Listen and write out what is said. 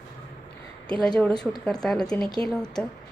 तिला जेवढं शूट करता आलं तिने केलं होतं.